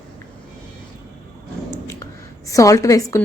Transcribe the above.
Salt వేసుకున్న.